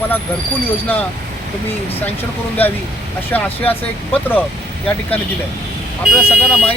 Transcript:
मला घरकुल योजना तुम्ही सँक्शन करून द्यावी, अशा आशयाचं एक पत्र या ठिकाणी दिलं आहे. आपल्या सगळ्यांना माहीत.